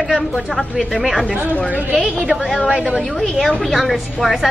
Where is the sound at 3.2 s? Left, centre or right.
Centre.